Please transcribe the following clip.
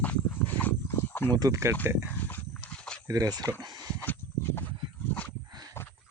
ಮುತ್ತದ ಕಟ್ಟೆ ಇದ್ರ ಹೆಸರು.